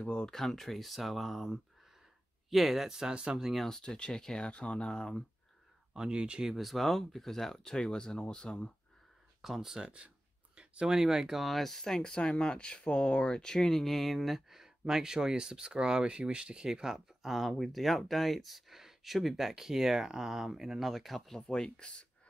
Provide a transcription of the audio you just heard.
World countries. So yeah, that's something else to check out on YouTube as well, because that too was an awesome concert. So anyway, guys, thanks so much for tuning in. Make sure you subscribe if you wish to keep up with the updates. Should be back here in another couple of weeks.